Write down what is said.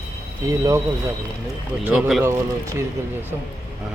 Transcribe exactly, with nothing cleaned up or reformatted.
ఈ లోకల్ చేపలు అండి. బొచ్చెలు, లోకల్. రవ్వలు, చీరికలు చేస్తాం.